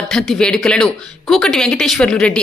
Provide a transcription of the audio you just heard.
వర్ధంతి వేడుకలను కూకటి వెంకటేశ్వర్లు రెడ్డి.